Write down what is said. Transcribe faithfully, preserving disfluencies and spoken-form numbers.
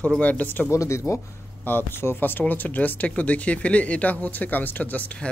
শোরুমের অ্যাড্রেসটা বলে দিব। So first of all হচ্ছে ড্রেসটা একটু দেখিয়ে ফেলি। এটা হচ্ছে কামিজটা, জাস্ট।